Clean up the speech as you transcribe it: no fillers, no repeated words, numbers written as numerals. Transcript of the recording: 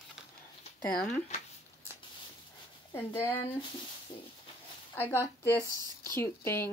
Them. And then, let's see, I got this cute thing.